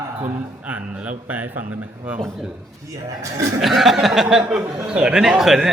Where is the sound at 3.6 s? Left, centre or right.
Centre.